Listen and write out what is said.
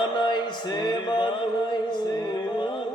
বানাইছে মানুষ।